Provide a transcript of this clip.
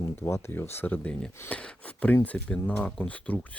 Монтувати його всередині. В принципі, на конструкцію.